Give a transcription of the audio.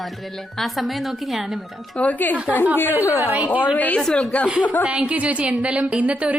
അല്ലേ? ആ സമയം നോക്കി ഞാനും വരാം. Okay, thank you, always welcome. Thank you ചേച്ചി. എന്തായാലും ഇന്നത്തെ ഒരു